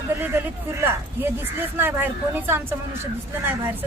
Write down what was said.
गली गलीत फिरला, हे दिसलेच नाही बाहेर, कोणीच आमचं मनुष्य दिसलं नाही बाहेर.